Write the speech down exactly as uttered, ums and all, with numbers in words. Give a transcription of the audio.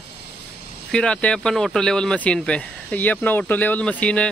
फिर आते हैं अपन auto level machine पे। ये अपना auto level machine है।